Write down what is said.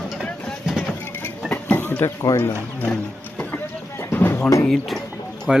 এটা কয়লা, ওখানে ইট কয়লা।